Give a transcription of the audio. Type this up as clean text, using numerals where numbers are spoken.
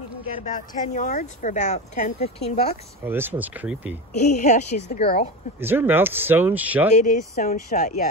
You can get about 10 yards for about 10, 15 bucks. Oh, this one's creepy. Yeah, she's the girl. Is her mouth sewn shut? It is sewn shut, yeah.